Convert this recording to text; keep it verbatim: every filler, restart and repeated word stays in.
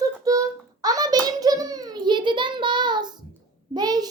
Tuttu. Ama benim canım yediden daha az. beş.